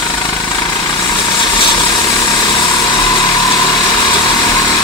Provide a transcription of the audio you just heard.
(no speech)